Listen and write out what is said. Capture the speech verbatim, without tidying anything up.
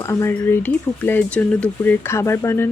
আমার রেডি পুপলাইয়ের জন্য দুপুরের খাবার বানানো।